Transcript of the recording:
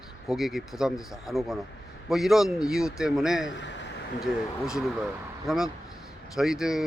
고객이 부담돼서 안 오거나 뭐 이런 이유 때문에 이제 오시는 거예요. 그러면 저희들.